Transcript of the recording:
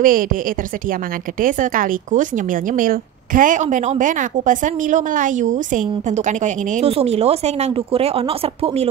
DE tersedia mangan gede sekaligus nyemil-nyemil. Gawe omben-omben aku pesen Milo Melayu sing bentukane koyo ngene, susu Milo sing nang dukure ono serbuk Milo.